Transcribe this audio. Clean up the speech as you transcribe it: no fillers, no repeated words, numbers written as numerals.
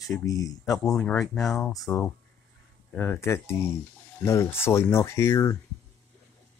Should be uploading right now. So, got the another soy milk here.